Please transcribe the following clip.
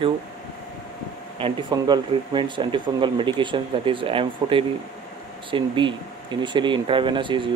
Antifungal treatments, antifungal medications, that is amphotericin B, initially intravenous is